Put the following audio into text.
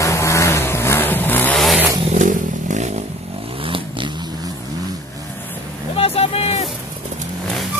Hyvä Sami!